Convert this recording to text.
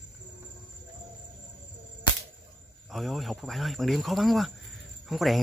Ôi ôi hụt các bạn ơi, ban đêm khó bắn quá, không có đèn.